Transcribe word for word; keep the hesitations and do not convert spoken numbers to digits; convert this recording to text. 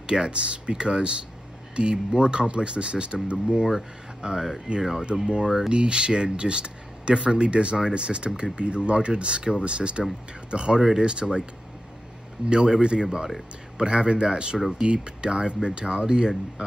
gets, because the more complex the system, the more, uh, you know, the more niche and just differently designed a system could be, the larger the scale of the system, the harder it is to like know everything about it. But having that sort of deep dive mentality and uh,